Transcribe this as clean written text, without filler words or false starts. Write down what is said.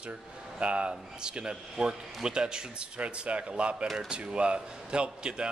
It's going to work with that tread stack a lot better to help get down.